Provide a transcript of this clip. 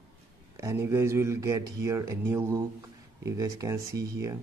And you guys will get here a new look. You guys can see here.